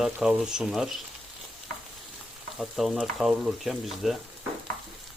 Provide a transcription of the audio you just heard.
Kavrulsunlar. Hatta onlar kavrulurken biz de